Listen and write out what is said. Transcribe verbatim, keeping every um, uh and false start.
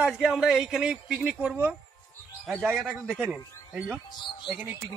আজকে আমরা এইখানেই পিকনিক করব। হ্যাঁ, জায়গাটা একটু দেখে নিন, এই যে এখানেই পিকনিক।